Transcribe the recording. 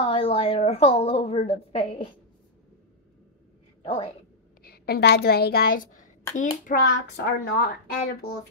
Eyeliner all over the face. Oh, and by the way, guys, these products are not edible. If